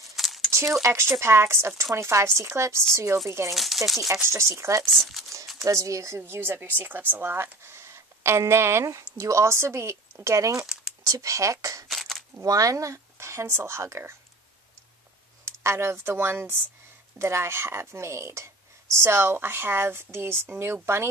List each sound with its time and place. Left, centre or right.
0.1 s a sound: centre
0.8 s speech: right
3.5 s speech: centre
4.3 s speech: right
4.8 s speech: centre
5.6 s a woman's voice: right
8.8 s speech: right
11.9 s a sound: centre
12.4 s speech: right
15.4 s speech: right